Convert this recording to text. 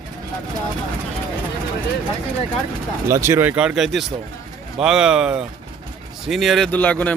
1,20,000 కాడికి అయితే ఇస్తావు. బాగా సీనియర్ ఎద్దులు లాక్కునే.